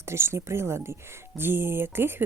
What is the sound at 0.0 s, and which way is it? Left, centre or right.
A woman's voice, right.